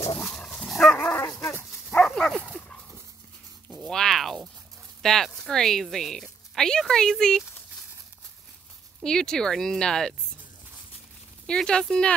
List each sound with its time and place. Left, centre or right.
0.7 s dog: centre
2.4 s dog: centre
3.6 s a sound: centre
5.0 s speech: centre
9.0 s speech: centre
11.4 s speech: centre